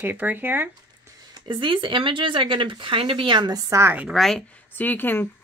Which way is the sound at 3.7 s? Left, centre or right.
Right.